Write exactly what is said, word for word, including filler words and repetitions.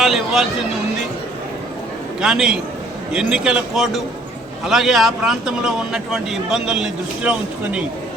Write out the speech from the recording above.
ఇవ్వాల్సింది ఉంది, కానీ ఎన్నికల కోడ్, అలాగే ఆ ప్రాంతంలో ఉన్నటువంటి ఇబ్బందుల్ని దృష్టిలో ఉంచుకొని.